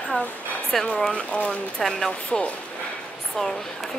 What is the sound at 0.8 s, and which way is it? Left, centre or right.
Speech, left.